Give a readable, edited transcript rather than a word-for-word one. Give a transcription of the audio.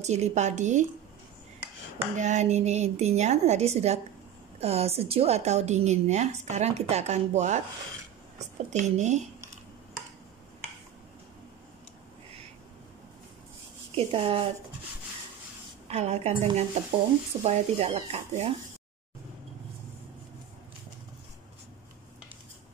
Cili padi. Kemudian ini intinya tadi sudah sejuk atau dingin ya. Sekarang kita akan buat seperti ini. Kita alaskan dengan tepung supaya tidak lekat ya.